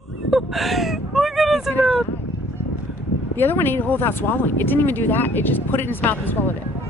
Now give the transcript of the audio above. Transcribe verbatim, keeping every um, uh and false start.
Look at his mouth. The other one ate it whole without swallowing. It didn't even do that. It just put it in his mouth and swallowed it.